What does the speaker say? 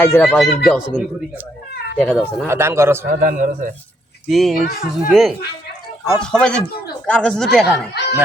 যেটা পাঁচ দেওয়া কিন্তু টাকা দেওয়া না। দান করস। দান করছে। এই সুযোগে আমার তো সবাই যে কার কাছে তো টাকা নেই।